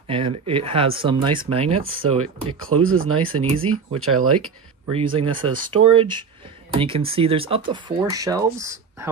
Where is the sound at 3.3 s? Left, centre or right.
Right.